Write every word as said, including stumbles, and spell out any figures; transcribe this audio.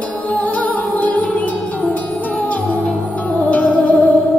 El único.